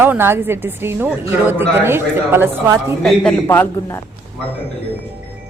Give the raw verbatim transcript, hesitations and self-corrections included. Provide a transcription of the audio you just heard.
నాగిశెట్టి శ్రీను, ఈరోతి గణేష్, తిప్పల స్వాతి తదితరులు పాల్గొన్నారు. మరకట్ట లేదు.